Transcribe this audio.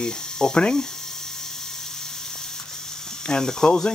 Opening and the closing.